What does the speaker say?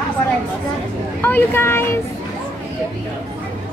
Oh, you guys.